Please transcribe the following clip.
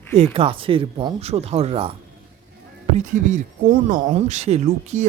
এ গাছের বংশধররা পৃথিবীর কোন অংশে লুকিয়ে।